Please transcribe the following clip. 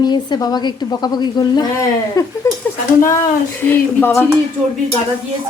নিয়ে এসে বাবাকে একটু বকাবকি করলো। হ্যাঁ, কেননা সেই বাবা চর্বির গাদা দিয়েছে।